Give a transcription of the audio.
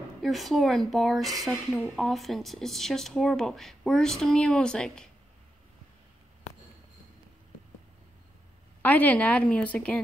Your floor and bars suck, no offense. It's just horrible. Where's the music? I didn't add music in.